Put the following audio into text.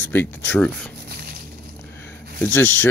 Speak the truth. It just